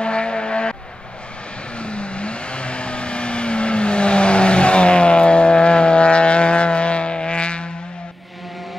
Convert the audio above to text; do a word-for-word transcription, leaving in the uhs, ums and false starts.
(no speech)